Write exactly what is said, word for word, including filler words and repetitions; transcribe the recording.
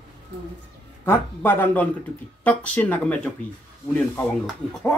Kat badang don ketuki toksin na kemet jopi union kawang lo.